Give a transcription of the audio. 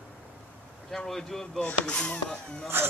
I can't really do it though because I'm not.